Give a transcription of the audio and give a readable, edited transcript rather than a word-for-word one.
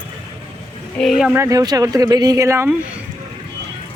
এই আমরা ঢেউসাগর থেকে বেরিয়ে গেলাম।